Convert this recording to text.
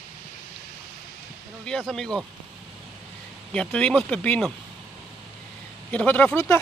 Buenos días, amigo. Ya te dimos pepino. ¿Quieres otra fruta?